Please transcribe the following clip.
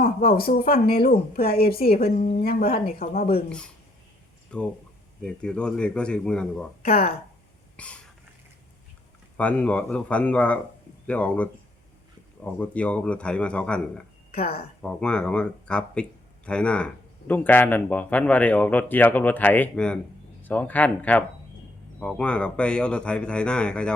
เว้าสู่ฟังแหน่ลุง เพื่อ FC เพิ่นยังบ่ทันได้เข้ามาเบิ่ง โตเลขที่โตเลขตัวสิมื้อนั้นบ่ ค่ะ ฝันบ่ ฝันว่าได้ออกรถเกี่ยวกับรถไถมาสองคันนั่นล่ะ ค่ะ ออกมาก็มาขับไปไถนา ลุงการนั่นบ่ ฝันว่าได้ออกรถเกี่ยวกับรถไถ แม่น สองคันครับ ออกมาก็ไปเอารถไถไปไถนาให้เขาเจ้า